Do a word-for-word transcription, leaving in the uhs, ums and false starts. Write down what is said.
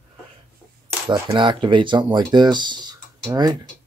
That can activate something like this, all right?